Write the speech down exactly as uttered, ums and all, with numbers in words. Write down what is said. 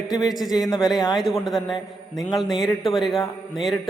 വിട്ടുവീഴ്ച ചെയ്യുന്ന വിലയായതുകൊണ്ട് തന്നെ നിങ്ങൾ നേരിട്ട് വരിക, നേരിട്ട്.